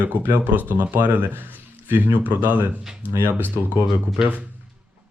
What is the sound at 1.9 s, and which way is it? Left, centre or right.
Speech, right.